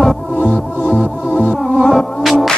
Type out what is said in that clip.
(no speech)